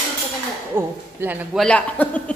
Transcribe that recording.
Oh, wala, nagwala.